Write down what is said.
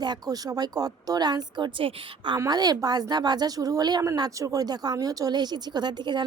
দেখো সবাই কত ডান্স করছে। আমাদের বাজনা বাজা শুরু হলেই আমরা নাচ শুরু করি। দেখো আমিও চলে এসেছি কোথা থেকে জানো?